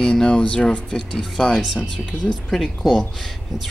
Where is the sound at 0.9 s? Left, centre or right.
Centre.